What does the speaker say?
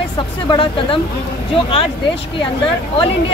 सबसे बड़ा कदम जो आज देश के अंदर ऑल इंडिया।